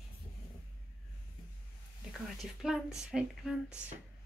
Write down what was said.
Decorative plants, fake plants.